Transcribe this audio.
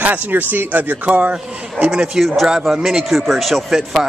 Passenger seat of your car. Even if you drive a Mini Cooper, she'll fit fine.